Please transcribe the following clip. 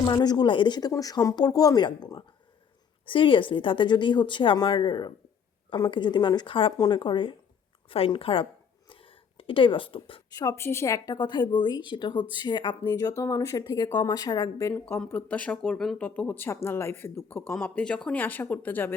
মানুষগুলা, এদের সাথে কোনো সম্পর্কও আমি রাখবো না, সিরিয়াসলি। তাতে যদি হচ্ছে আমাকে যদি মানুষ খারাপ মনে করে, ফাইন, খারাপ, এটাই বাস্তব। সবশেষে একটা কথাই বলি, সেটা হচ্ছে আপনি যত মানুষের থেকে কম আশা রাখবেন, কম প্রত্যাশা করবেন, তত হচ্ছে আপনার লাইফে দুঃখ কম। আপনি যখনই আশা করতে যাবেন।